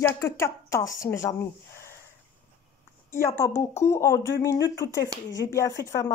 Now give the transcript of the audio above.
Il n'y a que 4 tasses, mes amis. Il n'y a pas beaucoup. En 2 minutes, tout est fait. J'ai bien fait de faire ma